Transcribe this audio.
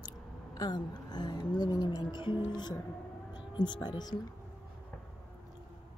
I'm living in Vancouver in spite of snow.